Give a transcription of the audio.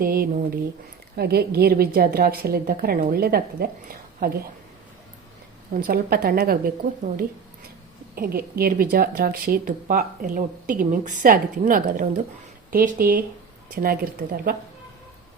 ನೋಡಿ, ಹಾಗೆ ಗೇರು ಬೀಜ, ದ್ರಾಕ್ಷಿ ಎಲ್ಲ ಇದ್ದ ಕಾರಣ ಒಳ್ಳೆಯದಾಗ್ತದೆ. ಹಾಗೆ ಒಂದು ಸ್ವಲ್ಪ ತಣ್ಣಗಾಗಬೇಕು. ನೋಡಿ, ಹೇಗೆ ಗೇರು ಬೀಜ, ದ್ರಾಕ್ಷಿ, ತುಪ್ಪ ಎಲ್ಲ ಒಟ್ಟಿಗೆ ಮಿಕ್ಸ್ ಆಗಿ ತಿನ್ನುವಾಗಾದರೆ ಒಂದು ಟೇಸ್ಟಿ ಚೆನ್ನಾಗಿರ್ತದೆ ಅಲ್ವಾ?